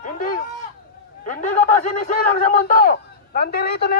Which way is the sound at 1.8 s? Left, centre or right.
Left.